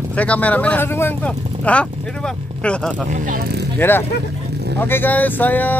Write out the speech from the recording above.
Saya kameramennya. Langsung Bang tuh. Hah? Itu Bang. Ya dah. Oke guys, saya